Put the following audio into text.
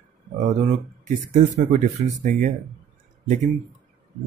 दोनों की स्किल्स में कोई डिफरेंस नहीं है, लेकिन।